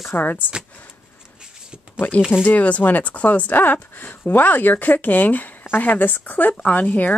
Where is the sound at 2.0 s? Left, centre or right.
Left.